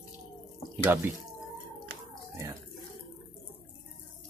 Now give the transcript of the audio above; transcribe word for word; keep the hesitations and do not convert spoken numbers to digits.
Gabi. Ayan.